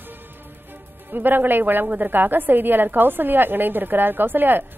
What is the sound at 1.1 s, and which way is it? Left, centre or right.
A woman's voice, right.